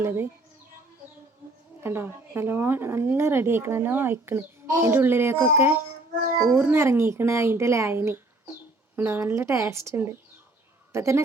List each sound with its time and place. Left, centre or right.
0.0 s a woman's voice: right
1.8 s a woman's voice: right